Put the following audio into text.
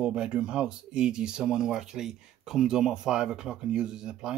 Four-bedroom house, e.g. someone who actually comes home at 5 o'clock and uses appliances.